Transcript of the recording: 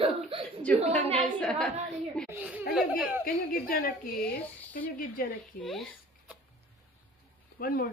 Joke lang, guys, ah. Can you give Jan a kiss? Can you give Jan a kiss? One more.